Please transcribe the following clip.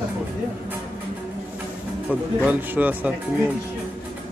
Вот большой ассортимент.